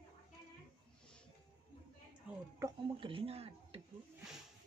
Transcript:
Rodok ngomong geling adeg, Bu.